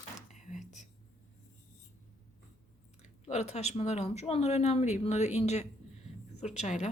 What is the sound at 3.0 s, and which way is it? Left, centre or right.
Speech, left.